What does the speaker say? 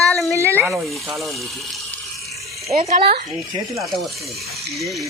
మిల్లులు. కాలువ, ఈ కాలువ నీకు. ఏ కళ? నీ చేతిలో అడ్డం వస్తుంది ఇదే.